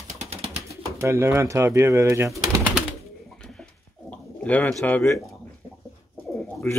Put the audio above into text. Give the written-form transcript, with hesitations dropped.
Ben Levent abiye vereceğim. Levent abi.